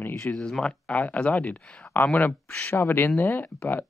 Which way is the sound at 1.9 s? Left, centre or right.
Left.